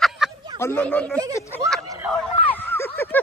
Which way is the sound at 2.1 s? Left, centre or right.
Centre.